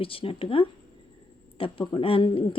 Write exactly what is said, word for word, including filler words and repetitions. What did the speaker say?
చూపించినట్టుగా తప్పకుండా. ఇంకా.